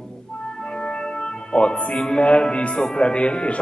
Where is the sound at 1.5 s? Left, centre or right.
Left.